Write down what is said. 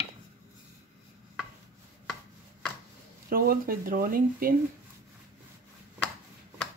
Roll with rolling pin.